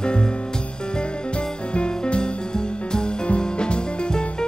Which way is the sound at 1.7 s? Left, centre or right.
Left.